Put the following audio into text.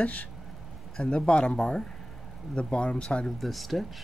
And the bottom bar, the bottom side of this stitch.